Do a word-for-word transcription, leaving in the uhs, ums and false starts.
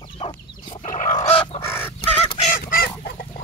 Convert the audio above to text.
(no speech)